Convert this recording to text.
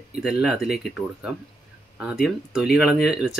ഇതെല്ലാം അതിലേക്ക് ഇട്ട് കൊടുക്കാം. ആദ്യം തൊലി കളഞ്ഞ് വെച്ച